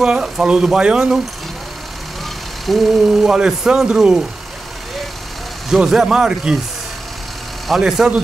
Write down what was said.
Falou do baiano. O Alessandro José Marques. Alessandro.